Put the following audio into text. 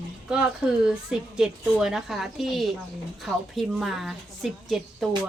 ก็คือ 17 ตัวนะคะที่เขาพิมพ์มา 17 ตัว